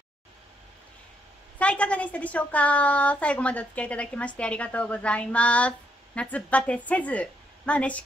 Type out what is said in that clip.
さあ、いかがでしたでしょうか。最後までお付き合いいただきましてありがとうございます。夏バテせず、まあね、しっ